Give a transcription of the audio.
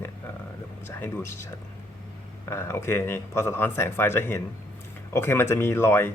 เนี่ยเดี๋ยวผมจะให้ดูชัดๆโอเคนี่พอสะท้อนแสงไฟจะเห็น โอเคมันจะมีรอย